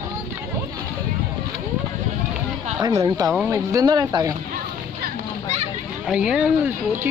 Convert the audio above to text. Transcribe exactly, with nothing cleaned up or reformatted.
Ay, maraming tao. Doon na lang tayo. Ayan, buti.